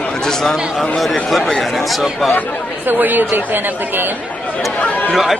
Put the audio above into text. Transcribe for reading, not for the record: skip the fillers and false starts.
Just unload your clip again. It's so fun. So were you a big fan of the game? You know, I